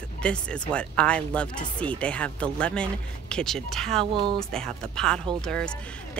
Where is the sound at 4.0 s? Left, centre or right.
Centre.